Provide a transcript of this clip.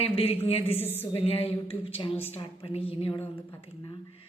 எப்படி இருக்கீங்க? This is Sukanya. YouTube channel start பண்ணி என்னையோட வந்து பார்த்திங்கன்னா